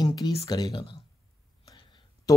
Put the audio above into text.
Increase करेगा ना। तो।